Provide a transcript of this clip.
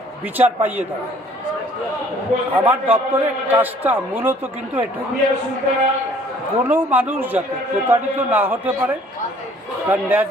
বিচার পাইয়ে দেওয়া। আমার দপ্তরের কাজটা মূলত কিন্তু এটা, কোনো মানুষ যাতে প্রতারিত না হতে পারে, তার ন্যায্য।